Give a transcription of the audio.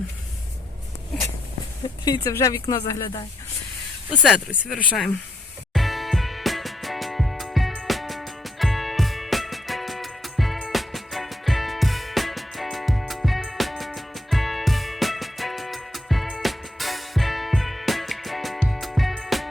Дивіться, вже вікно заглядає. Усе, друзі, вирушаємо.